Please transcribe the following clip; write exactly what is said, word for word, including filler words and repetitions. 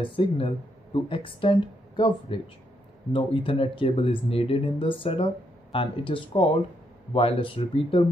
Signal to extend coverage. No Ethernet cable is needed in this setup, and it is called wireless repeater.